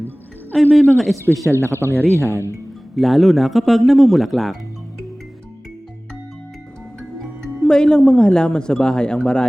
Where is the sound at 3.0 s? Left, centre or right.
Centre.